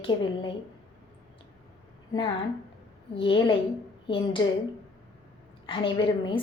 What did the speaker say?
கிடைக்கவில்லை. நான் ஏழை என்று அனைவருமே.